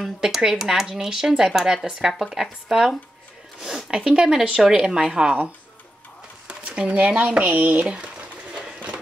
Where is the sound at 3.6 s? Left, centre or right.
Centre.